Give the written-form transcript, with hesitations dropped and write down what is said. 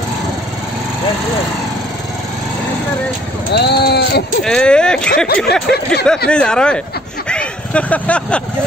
ए, किधर ले जा रहा है?